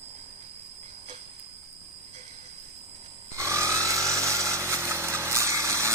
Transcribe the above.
(no speech)